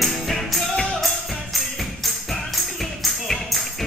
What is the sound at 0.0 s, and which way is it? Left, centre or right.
Music, centre.